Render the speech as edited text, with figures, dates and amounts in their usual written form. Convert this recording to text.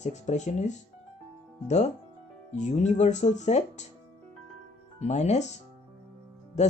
Expression is the universal set minus the